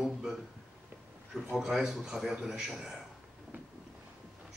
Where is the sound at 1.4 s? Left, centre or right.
Centre.